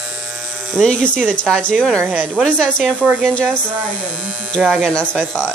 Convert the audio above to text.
And then you can see the tattoo on her head. What does that stand for again, Jess? Dragon. Dragon, that's what I thought.